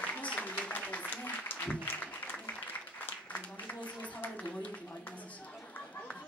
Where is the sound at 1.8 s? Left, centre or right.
Left.